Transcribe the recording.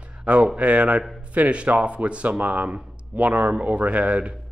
Oh, and I finished off with some one arm overhead.